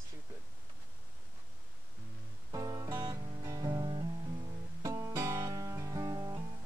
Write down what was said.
Stupid.